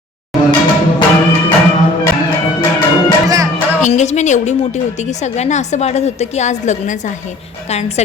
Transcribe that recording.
Engagement एवढी मोठी होती की सगळ्यांना असं वाटत होतं की आज लग्नच आहे, कारण.